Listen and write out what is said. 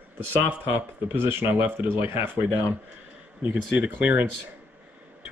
The soft top, the position I left it is like halfway down. You can see the clearance.